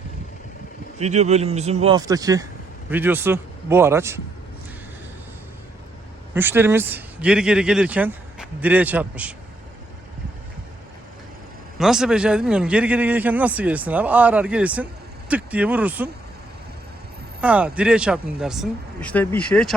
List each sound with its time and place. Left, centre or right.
0.9 s a man's voice: right
6.3 s a man's voice: centre
11.8 s a man's voice: centre
17.4 s a man's voice: centre